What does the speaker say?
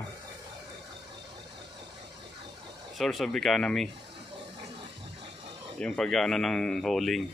Source of economy. Yung pag-ano ng hauling.